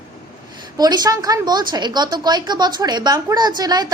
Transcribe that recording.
পরিসংখ্যান বলছে, গত কয়েক বছরে বাঁকুড়া জেলায়